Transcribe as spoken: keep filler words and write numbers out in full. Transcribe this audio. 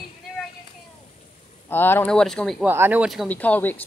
Uh, I don't know what it's gonna be. Well, I know what it's gonna be called. We